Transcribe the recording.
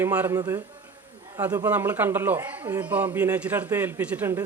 മാറുന്നത് അതിപ്പോൾ നമ്മൾ കണ്ടല്ലോ. ഇപ്പോൾ ബീനേച്ചിയുടെ അടുത്ത് ഏൽപ്പിച്ചിട്ടുണ്ട്.